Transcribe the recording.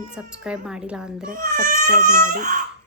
Subscribe ಮಾಡಿಲ್ಲ ಅಂದರೆ subscribe ಮಾಡಿ.